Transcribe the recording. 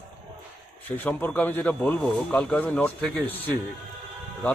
সেই সম্পর্কে আমি যেটা বলবো, কালকে আমি নর্থ থেকে এসেছি। রাত।